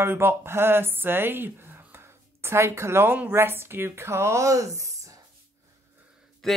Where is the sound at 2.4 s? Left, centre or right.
Right.